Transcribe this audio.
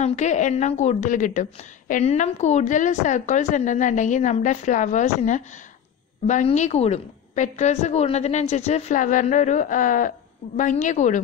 നമുക്ക് എണ്ണം കൂടുതൽ കിട്ടും. എണ്ണം കൂടുതൽ സർക്കിൾസ് ഉണ്ടെന്നുണ്ടെങ്കിൽ നമ്മുടെ ഫ്ലവേഴ്സിന് ഭംഗി കൂടും. പെറ്റൽസ് കൂടുന്നതിനനുസരിച്ച് ഫ്ലവറിന്റെ ഒരു ഭംഗി കൂടും.